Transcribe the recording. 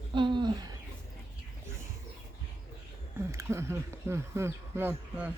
อืม